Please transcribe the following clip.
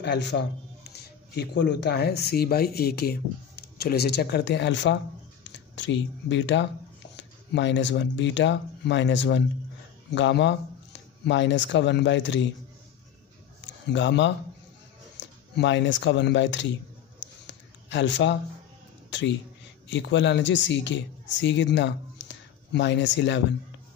Alpha equal होता है सी by ए के। चलो इसे चेक करते हैं। Alpha 3, beta -1, beta -1, gamma minus का 1/3, गामा माइनस का 1/3, अल्फ़ा 3 इक्वल आना चाहिए सी के। सी कितना? -11।